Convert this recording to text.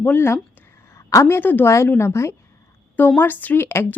বললাম, আমি এত দয়ালু না ভাই, তোমার স্ত্রী একজন।